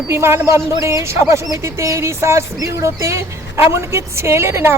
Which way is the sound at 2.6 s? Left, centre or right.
Right.